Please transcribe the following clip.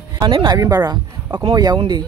My name na Irene Bara. I comot Yaoundé.